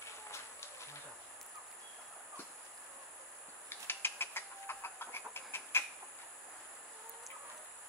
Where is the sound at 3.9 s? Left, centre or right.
Left.